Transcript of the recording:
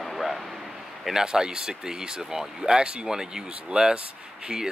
Wrap. And that's how you stick the adhesive on. You actually want to use less heat.